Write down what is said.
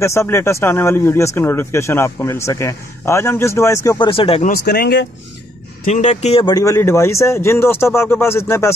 सब लेटेस्ट आने वाली वीडियोस के नोटिफिकेशन आपको मिल सकें। आज हम जिस डिवाइस के ऊपर इसे डायग्नोस करेंगे, थिंकडेक की ये बड़ी वाली डिवाइस है। जिन दोस्तों आपके पास इतने पैसे